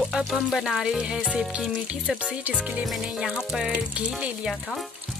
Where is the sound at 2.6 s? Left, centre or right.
Right.